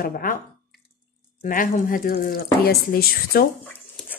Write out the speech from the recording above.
4 معاهم هاد القياس اللي شفتو.